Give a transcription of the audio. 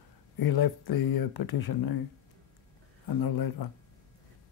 He left the petition there and the letter.